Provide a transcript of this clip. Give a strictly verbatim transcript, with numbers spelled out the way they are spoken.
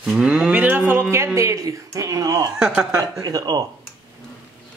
Hum. O Bira já falou que é dele. Ó. Ó.